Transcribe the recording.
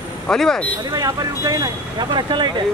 अली भाई। अली भाई यहाँ पर रुक जाइए ना, यहाँ पर अच्छा लाइट है।